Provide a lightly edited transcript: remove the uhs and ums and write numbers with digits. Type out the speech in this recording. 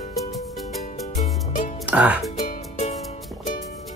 Ah.